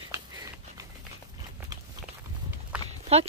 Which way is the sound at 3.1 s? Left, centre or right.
Centre.